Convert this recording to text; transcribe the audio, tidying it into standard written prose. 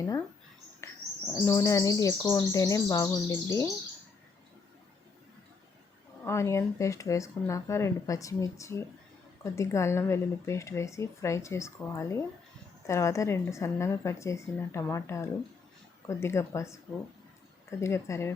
నూనె అనేది ఎక్కువ ఉంటేనే బాగుండిద్ది. ఆనియన్ పేస్ట్ వేసుకున్నాక 2 పచ్చిమిర్చి, కొద్దిగా అల్లం వెల్లుల్లి పేస్ట్ వేసి ఫ్రై చేసుకోవాలి. తర్వాత 2 సన్నగా కట్ చేసిన టమాటాలు, కొద్దిగా పసుపు, కొద్దిగా కరివేపాకు.